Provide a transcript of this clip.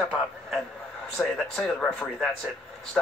Step up and say to the referee, that's it. Stop.